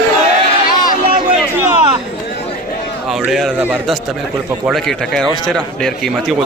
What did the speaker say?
او ډېر زبردست، بالکل په کوړه کې ټکی راوستی ده، ډېر قیمتي.